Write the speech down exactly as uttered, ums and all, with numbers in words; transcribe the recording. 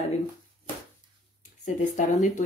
С этой стороны.